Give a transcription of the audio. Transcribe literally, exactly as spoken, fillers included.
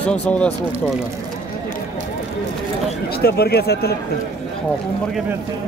So'm savdosi bo'libdi hozir. Ikkita birga sotilibdi. Xo'p. o'n birga berdi.